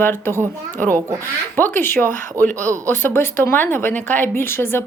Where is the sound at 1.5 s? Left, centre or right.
Left.